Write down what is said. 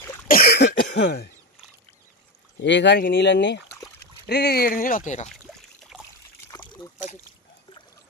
ఏ కాడికి నీళ్ళన్నీ రే రే, రే, నీళ్ళు వస్తాయి రా.